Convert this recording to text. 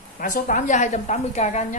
Mã số 8 giá 280k các anh nhé.